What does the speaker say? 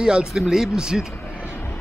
Als dem Leben sieht.